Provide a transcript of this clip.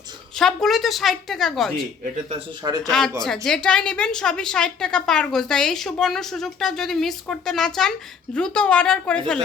সবগুলোই তো 60 টাকা গজ। জি, এটা তো আছে 4.5 গজ। আচ্ছা, যেটাই নেবেন সবই 60 টাকা পার গজ। তাই এই সুবর্ণ সুযোগটা যদি মিস করতে না চান, দ্রুত অর্ডার করে ফেলেন।